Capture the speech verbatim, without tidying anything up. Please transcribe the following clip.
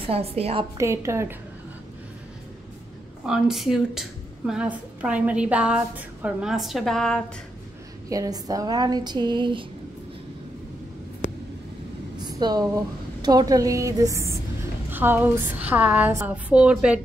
Has the updated ensuite mass primary bath or master bath. Here is the vanity. So totally this house has a four bed.